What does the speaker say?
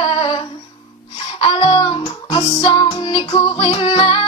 Allons ensemble découvrir.